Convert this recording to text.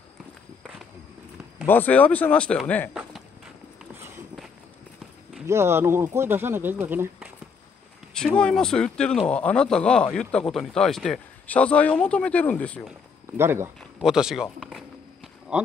罵声浴びせましたよね。じゃあ、声出さなきゃいいわけね。違いますよ。言ってるのは、あなたが言ったことに対して謝罪を求めてるんですよ。誰が？私が。あ。